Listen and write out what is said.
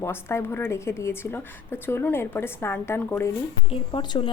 বস্তায় ভরে রেখে দিয়েছিল। তো চলুন এরপরে স্নান টান করে নিই। এরপর চলে।